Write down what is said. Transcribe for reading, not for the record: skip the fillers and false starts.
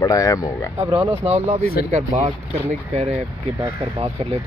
बड़ा अहम होगा। अब राना सनाउल्लाह भी मिलकर बात करने की कह रहे हैं कि बैठकर बात कर लेते।